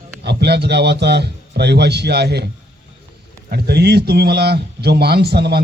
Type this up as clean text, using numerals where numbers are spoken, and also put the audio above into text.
आपल्याच गावाचा रहिवासी आहे आणि तरीही तुम्ही मला जो मान सन्मान.